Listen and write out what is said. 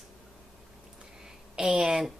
And